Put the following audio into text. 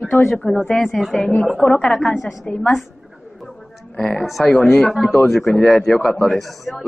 伊藤塾の全先生に心から感謝しています。最後に伊藤塾に出会えてよかったです。